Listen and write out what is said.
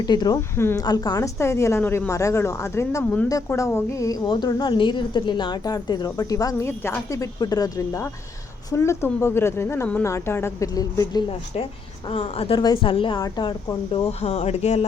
ಬಿಟ್ಟಿದ್ರು. ಅಲ್ಲಿ ಕಾಣಿಸ್ತಾ ಇದೆಯಲ್ಲ ನೋಡಿ ಮರಗಳು, ಅದರಿಂದ ಮುಂದೆ ಕೂಡ ಹೋದ್ರೂ ಅಲ್ಲಿ ನೀರು ಇರ್ತಿರ್ಲಿಲ್ಲ, ಆಟ ಆಡ್ತಿದ್ರು. ಬಟ್ ಇವಾಗ ನೀರು ಜಾಸ್ತಿ ಬಿಟ್ಬಿಟ್ಟಿರೋದ್ರಿಂದ, ಫುಲ್ಲು ತುಂಬೋಗಿರೋದ್ರಿಂದ ನಮ್ಮನ್ನು ಆಟ ಆಡೋಕ್ಕೆ ಬಿಡಲಿಲ್ಲ ಅಷ್ಟೇ. ಅದರ್ವೈಸ್ ಅಲ್ಲೇ ಆಟ ಆಡಿಕೊಂಡು ಅಡುಗೆ ಎಲ್ಲ.